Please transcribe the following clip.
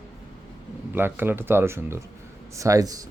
Black কালারটা তো আরও সুন্দর। সাইজ।